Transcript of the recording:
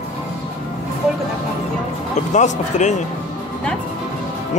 Сколько так надо делать? По 15 повторений. 15?